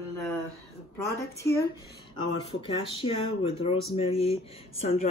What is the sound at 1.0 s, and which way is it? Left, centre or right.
Speech, centre.